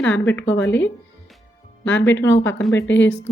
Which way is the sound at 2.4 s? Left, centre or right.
Centre.